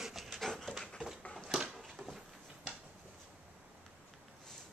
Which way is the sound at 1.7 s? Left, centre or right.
Centre.